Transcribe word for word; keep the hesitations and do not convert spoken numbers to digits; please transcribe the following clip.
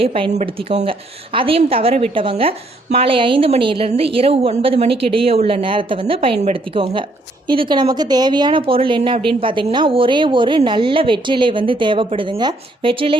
பயன்படுத்திக்கோங்க. அதையும் தவற விட்டவங்க மாலை ஐந்து மணியிலிருந்து இரவு ஒன்பது மணிக்கு இடையே உள்ள நேரத்தை வந்து பயன்படுத்திக்கோங்க. இதுக்கு நமக்கு தேவையான பொருள் என்ன அப்படின்னு பார்த்தீங்கன்னா, ஒரே ஒரு நல்ல வெற்றிலை வந்து தேவைப்படுதுங்க. வெற்றிலை.